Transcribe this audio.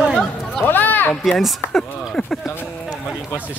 Bola! Kumpiyansa. Oo, itang maging consistent.